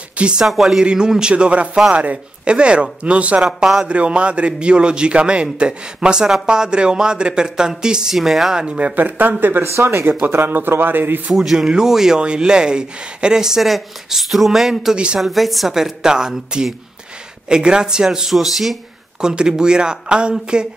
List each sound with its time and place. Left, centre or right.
0.2 s a man's voice: centre
0.5 s speech: centre
0.8 s a man's voice: centre
8.6 s a man's voice: right
8.9 s a man's voice: right
9.8 s speech: right
10.2 s a man's voice: right
11.3 s speech: centre
18.3 s speech: centre
19.2 s speech: centre